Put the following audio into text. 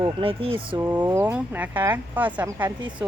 กในที่สูงนะคะ ข้อสำคัญที่สุด